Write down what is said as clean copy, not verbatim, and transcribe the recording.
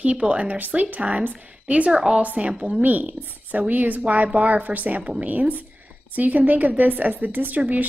People and their sleep times, these are all sample means. So we use Y bar for sample means. So you can think of this as the distribution.